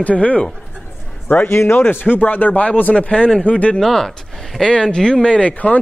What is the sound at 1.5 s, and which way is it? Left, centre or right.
Speech, left.